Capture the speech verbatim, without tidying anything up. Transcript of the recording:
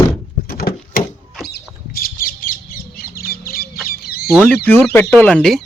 Only pure petrol అండి.